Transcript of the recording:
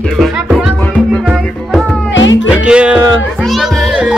Thank you.